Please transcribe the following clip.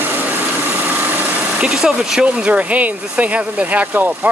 Get yourself a Chilton's or a Haynes. This thing hasn't been hacked all apart.